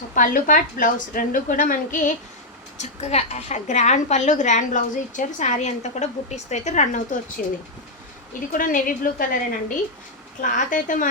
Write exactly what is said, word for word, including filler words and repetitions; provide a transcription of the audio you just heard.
పళ్ళు part, blouse రెండు కూడా మనకి చక్కగా గ్రాండ్ పళ్ళు, గ్రాండ్ బ్లౌజ్ ఇచ్చారు. శారీ అంతా కూడా బుట్టీస్తో అయితే రన్ అవుతూ వచ్చింది. ఇది కూడా నేవీ బ్లూ కలరేనండి. క్లాత్ అయితే.